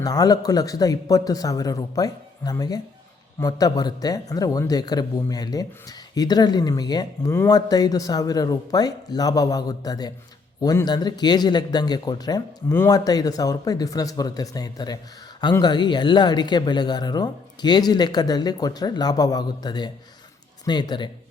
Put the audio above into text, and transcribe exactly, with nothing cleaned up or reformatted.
ನಾಲ್ಕು ಲಕ್ಷದ ಇಪ್ಪತ್ತು ಸಾವಿರ ರೂಪಾಯಿ ನಮಗೆ ಮೊತ್ತ ಬರುತ್ತೆ. ಅಂದರೆ ಒಂದು ಎಕರೆ ಭೂಮಿಯಲ್ಲಿ ಇದರಲ್ಲಿ ನಿಮಗೆ ಮೂವತ್ತೈದು ಸಾವಿರ ರೂಪಾಯಿ ಲಾಭವಾಗುತ್ತದೆ. ಒಂದು ಅಂದರೆ ಕೆ ಜಿ ಲೆಕ್ಕದಂಗೆ ಕೊಟ್ಟರೆ ಮೂವತ್ತೈದು ಸಾವಿರ ರೂಪಾಯಿ ಡಿಫ್ರೆನ್ಸ್ ಬರುತ್ತೆ ಸ್ನೇಹಿತರೆ. ಹಂಗಾಗಿ ಎಲ್ಲ ಅಡಿಕೆ ಬೆಳೆಗಾರರು ಕೆ ಜಿ ಲೆಕ್ಕದಲ್ಲಿ ಕೊಟ್ಟರೆ ಲಾಭವಾಗುತ್ತದೆ ಸ್ನೇಹಿತರೆ.